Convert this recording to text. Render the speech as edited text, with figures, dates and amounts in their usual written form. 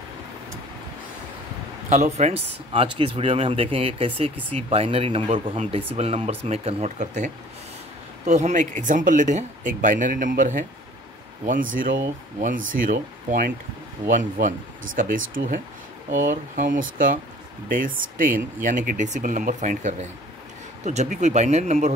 Hello friends, आज की इस वीडियो में हम देखेंगे कैसे किसी बाइनरी नंबर को हम डेसिमल नंबर्स में कन्वर्ट करते हैं। तो हम एक एग्जांपल लेते हैं। एक बाइनरी नंबर है 1010.11 जिसका बेस 2 है और हम उसका बेस 10 यानी कि decimal number find कर रहे हैं। तो जब भी कोई बाइनरी नंबर